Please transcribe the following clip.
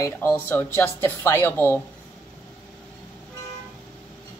Also justifiable.